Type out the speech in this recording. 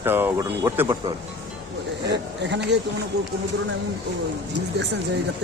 একটা অঘটন ঘটতে পারতো আর কি। এখানে গিয়ে কোনো ধরনের এমন জিনিস দেখছেন যে এটাতে?